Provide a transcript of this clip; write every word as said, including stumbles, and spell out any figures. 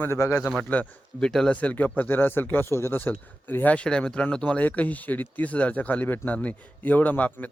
मध्ये बघायचं म्हटलं, बिटल असेल किंवा पतेरा असेल किंवा सोजत असेल, तर ह्या शेळ्या मित्रांनो, तुम्हाला एकही शेळी तीस हजारच्या खाली भेटणार नाही, एवढं माप.